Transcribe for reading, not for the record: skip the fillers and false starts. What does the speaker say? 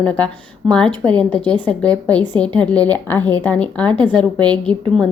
नका. मार्चपर्यंतचे सगळे पैसे ठरलेले आहेत आणि 8,000 रुपये गिफ्ट.